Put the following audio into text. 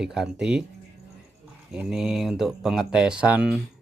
Diganti. Ini untuk pengetesan.